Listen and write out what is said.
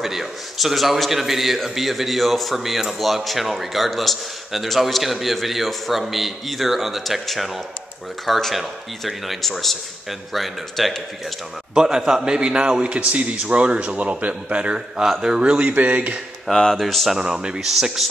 Video. So there's always going to be a video from me on a vlog channel regardless, and there's always going to be a video from me either on the tech channel or the car channel, E39 Source, and Ryan Knows Tech if you guys don't know. But I thought maybe now we could see these rotors a little bit better. They're really big. There's, I don't know, maybe 6